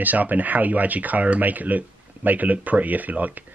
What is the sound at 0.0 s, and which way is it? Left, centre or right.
Speech, right.